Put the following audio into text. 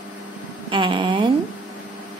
N.